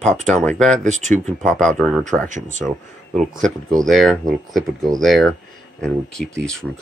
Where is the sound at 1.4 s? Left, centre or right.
Centre.